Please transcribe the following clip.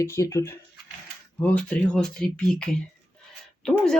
Які тут гострі-гострі піки. Тому взяла.